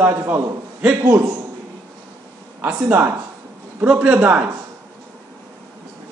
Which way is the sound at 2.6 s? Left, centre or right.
Centre.